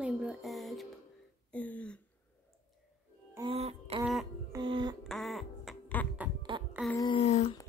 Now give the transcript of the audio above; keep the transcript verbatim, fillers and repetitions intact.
Lembro, é tipo... É, é, é, é, é, é, é.